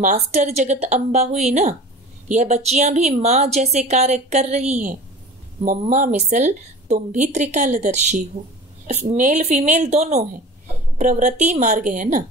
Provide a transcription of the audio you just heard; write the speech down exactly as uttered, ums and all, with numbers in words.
Master जगत अम्बा हुई ना। यह बच्चियां भी माँ जैसे कार्य कर रही हैं। मम्मा मिसल तुम भी त्रिकालदर्शी हो। मेल फीमेल दोनों हैं, प्रवृत्ति मार्ग है ना।